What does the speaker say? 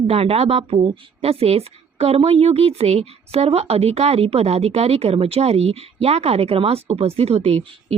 गांडाळ बापू तसेच कर्मयोगीचे सर्व अधिकारी, पदाधिकारी, कर्मचारी या कार्यक्रमास उपस्थित होते.